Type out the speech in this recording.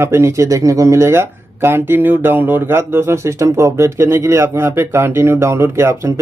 पे नीचे देखने को मिलेगा कंटिन्यू डाउनलोड का। तो दोस्तों सिस्टम को अपडेट करने के लिए आपको यहाँ पे कंटिन्यू डाउनलोड के ऑप्शन पे।